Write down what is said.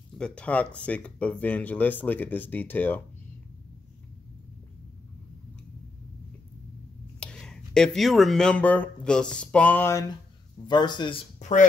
The Toxic Avenger. Let's look at this detail. If you remember the Spawn versus